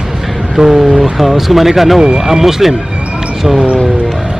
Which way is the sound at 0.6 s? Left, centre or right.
Right.